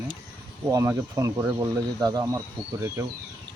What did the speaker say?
ও আমাকে ফোন করে বললো যে দাদা, আমার পুকুরে কেউ।